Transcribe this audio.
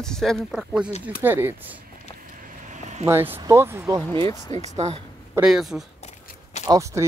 Servem para coisas diferentes, mas todos os dormentes têm que estar presos aos trilhos.